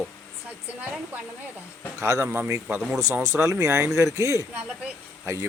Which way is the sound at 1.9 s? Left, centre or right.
Right.